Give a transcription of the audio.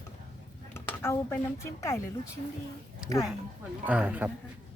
เอาเป็นน้ำจิ้มไก่หรือลูกชิ้นดี ไก่ อ่าครับ นะคะ